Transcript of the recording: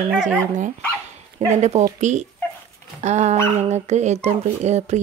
ചെയ്യുന്നത്. ഇതെന്റെ പോപ്പി, ഞങ്ങൾക്ക് ഏറ്റവും പ്രിയ.